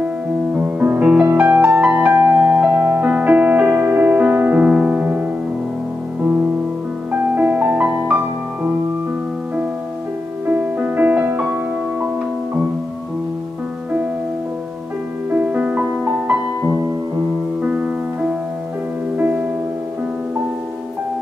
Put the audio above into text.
(no speech)